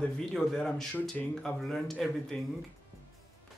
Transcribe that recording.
The video that I'm shooting, I've learned everything.